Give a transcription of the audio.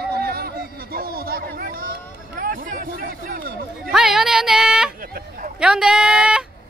はい、呼んで呼んで呼んで。